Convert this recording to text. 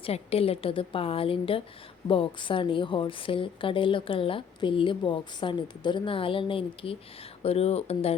ചട്ടിയല്ല കേട്ടോ, ഇത് പാലിന്റെ ബോക്സാണ്. ഈ ഹോൾസെയിൽ കടയിലൊക്കെ ഉള്ള വലിയ ബോക്സാണിത്. ഇതൊരു നാലെണ്ണം എനിക്ക് ഒരു എന്താണ്.